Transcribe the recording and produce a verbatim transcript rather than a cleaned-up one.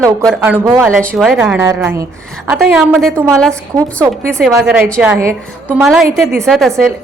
लवकर अनुभव आल्याशिवाय राहणार नाही. आता यामध्ये तुम्हाला खूप सोपी सेवा करायची आहे. तुम्हाला इथे दिसत असेल.